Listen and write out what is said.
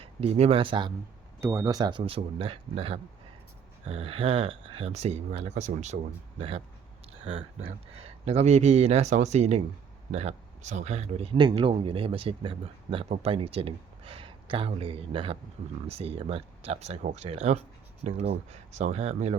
ดีไม่มา 3 ตัวเนาะ300นะครับ 5หาม4มาแล้วก็00นะครับ นะครับแล้วก็ VP นะ241นะครับ25ดูดิ1ลงอยู่ในมาเช็คนะครับนะครับผมไป1719เลยนะครับ4มาจับใส่6เฉยแล้ว1ลง25ไม่ลง